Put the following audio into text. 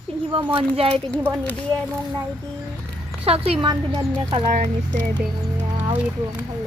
পিন্ধিব মন যায়, পিন্ধিব নিদিয়ে মোক নাইটি। চাওকচোন, ইমান ধুনীয়া ধুনীয়া কালাৰ আনিছে, বেঙুনীয়া আৰু এইটো ৰং ভাল।